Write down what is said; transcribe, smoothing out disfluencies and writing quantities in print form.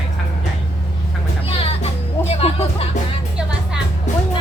ช่างใหญ่ ช่างประจำ เนี่ยอันเจ๊ว่าเริ่มถามหา อย่ามาสั่ง โอ้ย